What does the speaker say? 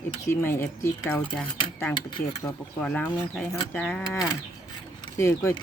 FC ใหม่ FC เก่าจ้าต่างประเทศสปปลาวเมืองไทยเฮาจ้า ซื้อก๋วย